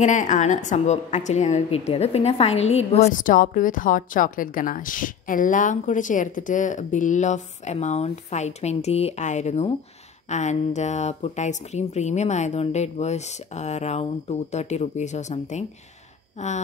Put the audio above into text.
ഇങ്ങനെ ആണ് സംഭവം ആക്ച്വലി ഞങ്ങൾക്ക് കിട്ടിയത്. പിന്നെ finally it was topped with hot chocolate ganache. എല്ലാം കൂടെ ചേർത്തിട്ട് bill of amount 520 ആയിരുന്നു. And puttu ice cream premium ആയതുകൊണ്ട് it was around 230 rupees or something.